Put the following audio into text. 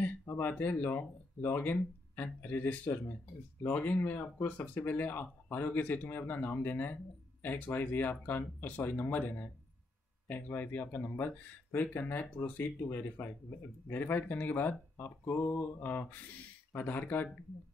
अब आते हैं log in and register में। लॉग इन में आपको सबसे पहले आरोग्य सेतु में अपना नाम देना है, XYZ आपका, सॉरी नंबर देना है, XYZ आपका नंबर। फिर करना है proceed to verify. Verified करने के बाद आपको आधार कार्ड।